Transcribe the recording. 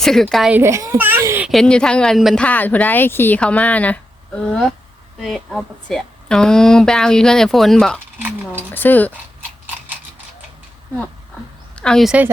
ซื้อไก่เด้ เห็นอยู่ทางอันบรรทัดผู้ใดขี่เข้ามานะ เออ ไปเอาปักเสีย อ๋อไปเอาอยู่เพื่อนไอ้ฝนบ่ เนาะ ซื้อ เอาอยู่ไส?